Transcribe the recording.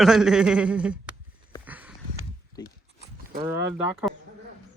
तर दाखव.